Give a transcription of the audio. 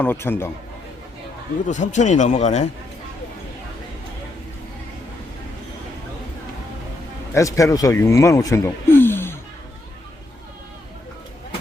5,000동. 이것도 3,000이 넘어가네. 에스페로소 65,000동.